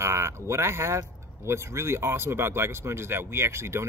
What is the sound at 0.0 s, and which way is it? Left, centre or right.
Speech, right.